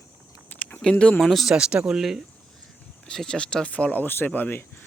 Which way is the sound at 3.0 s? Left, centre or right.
Centre.